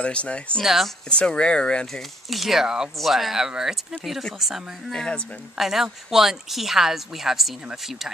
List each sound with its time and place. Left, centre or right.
0.0 s speech: left
0.6 s speech: centre
1.1 s speech: centre
2.2 s speech: centre
4.9 s speech: centre
5.6 s speech: centre